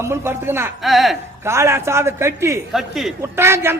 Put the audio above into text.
அம்மன் படுத்துக்கணும். காலை அசாத கட்டி கட்டி விட்டான்.